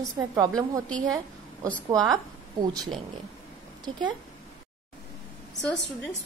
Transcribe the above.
में प्रॉब्लम होती है उसको आप पूछ लेंगे, ठीक है। So students,